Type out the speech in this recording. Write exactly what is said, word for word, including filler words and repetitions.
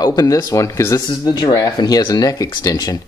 Open this one, because this is the giraffe and he has a neck extension.